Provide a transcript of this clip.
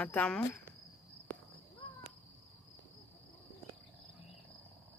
Tamo.